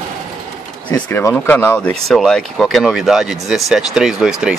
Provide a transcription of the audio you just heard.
Se inscreva no canal, deixe seu like, qualquer novidade, 17 323.